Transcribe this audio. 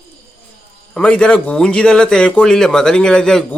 ಅಮ್ಮ, ಇದರ ಗೂಂಜಿನೆಲ್ಲ ತೇಕೊಳ್ಳಿಲ್ಲ ಮೊದಲಿಂಗೆಲ್ಲ.